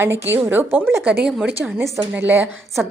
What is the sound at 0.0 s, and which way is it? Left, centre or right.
Speech, right.